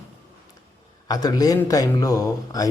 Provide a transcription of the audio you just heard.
అతడు లేని టైంలో.